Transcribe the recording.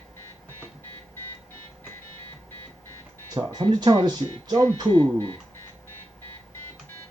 자, 삼지창 아저씨 점프!